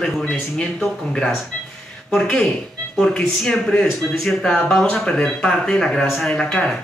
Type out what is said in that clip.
Rejuvenecimiento con grasa. ¿Por qué? Porque siempre después de cierta edad vamos a perder parte de la grasa de la cara.